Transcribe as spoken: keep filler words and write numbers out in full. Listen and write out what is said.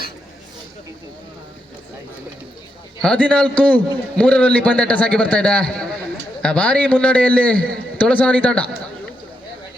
ಹದಿನಾಲ್ಕು ಮೂರರಲ್ಲಿ ಪಂದ್ಯಾಟ ಸಾಗಿ ಬರ್ತಾ ಇದೆ. ಭಾರಿ ಮುನ್ನಡೆಯಲ್ಲಿ ತೊಳಸಾನಿ ತಂಡ.